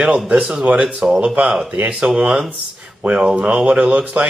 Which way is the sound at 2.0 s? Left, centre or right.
Right.